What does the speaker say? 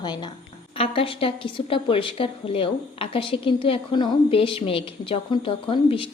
হয় না। আকাশটা কিছুটা পরিষ্কার হলেও আকাশে কিন্তু এখনও বেশ মেঘ, যখন তখন বৃষ্টি।